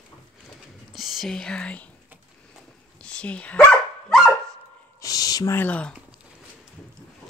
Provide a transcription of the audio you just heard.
Say hi. Say hi. Yes. Shh, Milo.